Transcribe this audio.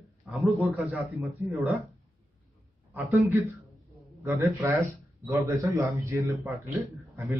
हाम्रो गोर्खा जातिमाथि एउटा आतङ्कित गर्ने प्रयास गर्दैछ। यो हामी जीएनएलएफ पार्टीले हामीले।